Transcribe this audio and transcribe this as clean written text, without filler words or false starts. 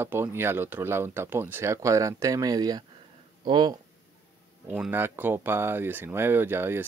Tapón y al otro lado un tapón, sea cuadrante de media o una copa 19 o llave.